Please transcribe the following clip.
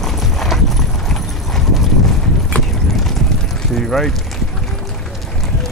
She right.